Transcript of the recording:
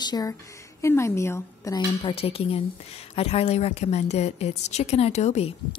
Share in my meal that I am partaking in. I'd highly recommend it. It's chicken adobo.